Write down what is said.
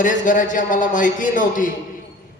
बरेच घराची आम्हाला माहिती नव्हती.